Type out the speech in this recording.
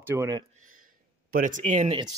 Doing it, but it's in, it's